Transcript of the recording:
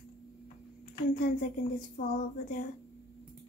Sometimes I can just fall over there.